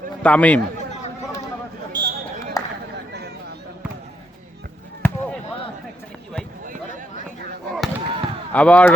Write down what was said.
তামিম। আবার।